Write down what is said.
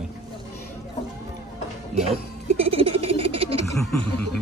Nope.